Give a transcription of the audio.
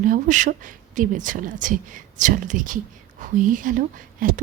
অবশ্য ডিমের ঝোল আছে। চলো দেখি, হয়ে গেল এত।